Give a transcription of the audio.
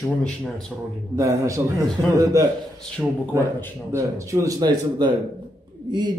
Чего начинается Родина? Да, да. С чего буквально начинается? Да, с чего начинается, да. И.